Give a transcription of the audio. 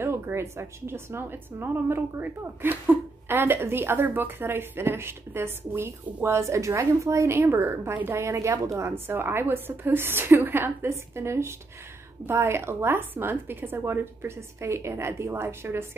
Middle grade section, just know it's not a middle grade book. And the other book that I finished this week was A Dragonfly in Amber by Diana Gabaldon. So I was supposed to have this finished by last month because I wanted to participate in the live show discussion.